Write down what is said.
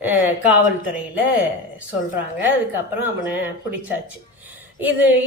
காவல்துறையில் சொல்கிறாங்க. அதுக்கப்புறம் அவனை பிடிச்சாச்சு. இது.